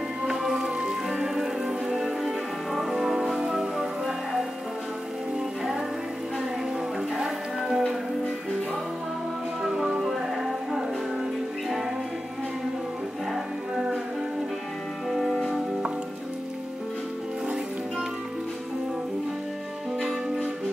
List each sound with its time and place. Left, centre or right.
0.3 s music: centre
3.7 s music: centre
7.2 s music: centre
9.8 s music: centre
15.0 s music: centre